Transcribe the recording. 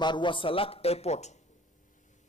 Maroua Salak Airport.